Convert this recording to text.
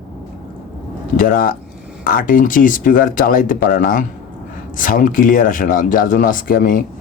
যারা 8 inch speaker চালাইতে পারে না, সাউন্ড ক্লিয়ার আসে না, যার জন্য আজকে আমি।